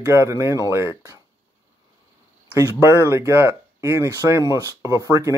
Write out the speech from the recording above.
got an intellect. He's barely got any semblance of a freaking